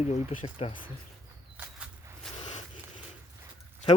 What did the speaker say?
ওই পাশে একটা আছে।